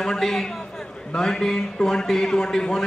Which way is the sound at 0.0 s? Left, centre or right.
Centre.